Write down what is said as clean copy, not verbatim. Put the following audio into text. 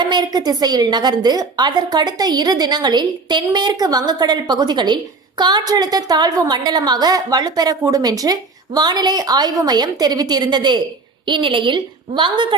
வடமேற்கு திசையில் நகர்ந்து அதற்கடுத்த 2 தினங்களில் தென்மேற்கு வங்கக்கடல் பகுதிகளில் காற்றழுத்த தாழ்வு மண்டலமாக வலுப்பெறக்கூடும் என்று வானிலை ஆய்வு மையம் தெரிவித்திருந்தது. இந்நிலையில் வங்கக்கடல்